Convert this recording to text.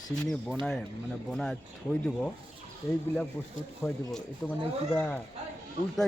চিনি বনাই, মানে বনাই থৈ দিব, এইবিলাক বস্তুত খুৱাই দিব। এইটো মানে কিবা উল্টা।